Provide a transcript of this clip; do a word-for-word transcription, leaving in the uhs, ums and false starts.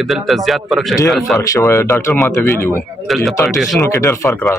دلته زیات فرق شوی؟ ډېر فرق شوی، ډاکټر ماته ویلي وو دلته ټیسټونو کې ډېر فرق راغلی.